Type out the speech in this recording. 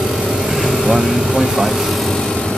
1.5.